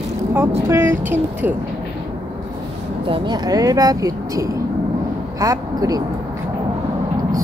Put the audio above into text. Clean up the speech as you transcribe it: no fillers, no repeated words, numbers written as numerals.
퍼플 틴트, 그 다음에 알바 뷰티, 밥 그린.